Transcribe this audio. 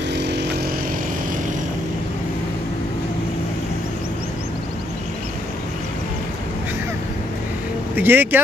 तो ये क्या?